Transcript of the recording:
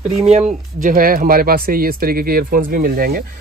Premium जो है हमारे पास से ये इस तरीके के ईयरफोन्स भी मिल जाएंगे।